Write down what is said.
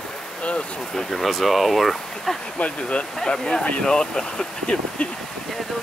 Take another hour. Might be that movie, you know. Yeah, those.